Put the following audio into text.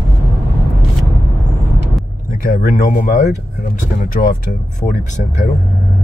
Okay, we're in normal mode, and I'm just going to drive to 40% pedal.